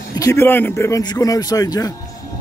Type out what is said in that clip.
2-1 aynı, but I'm just going outside, yeah?